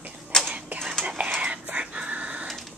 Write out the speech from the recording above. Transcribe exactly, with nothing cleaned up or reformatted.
Give him the M, give him the M for